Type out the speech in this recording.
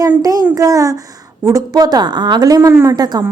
అంటే ఇంకా ఉడికిపోతా ఆగలేమన్నమాట.